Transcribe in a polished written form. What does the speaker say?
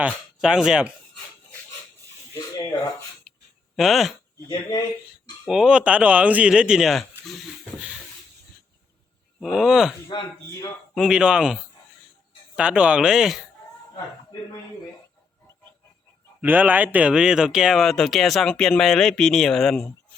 ช่างแซ่บ เก็บไงเหรอครับ ฮะ เก็บไง โอ้ ตัดออกจังซี่เลยติเนี่ย โอ้ ขี้คร้านตีเนาะ มึงพี่น้อง ตัดออกเลย เล่นไม่อยู่ไหม เหลือหลายเติบอยู่เด้ เถ้าแก่ว่า เถ้าแก่สั่งเปลี่ยนใหม่เลยปีนี้ว่าซั่น